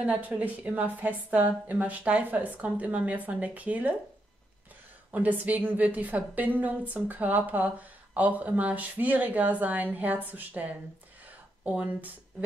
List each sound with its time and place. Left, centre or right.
0.0 s a woman's voice: right
5.1 s a woman's voice: right